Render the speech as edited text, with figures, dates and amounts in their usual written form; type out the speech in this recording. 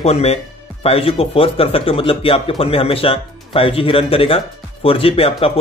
Phone में 5G को force कर सकते हो, मतलब कि आपके फोन में हमेशा 5G ही रन करेगा। 4G पे आपका